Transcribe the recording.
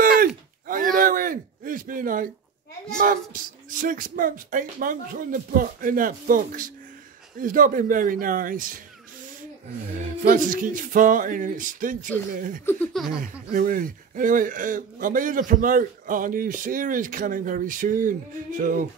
Hey, how you doing? It's been like months, 6 months, 8 months on the in that box. It's not been very nice. Francis keeps farting and it stinks in there. Anyway, I'm here to promote our new series coming very soon. So.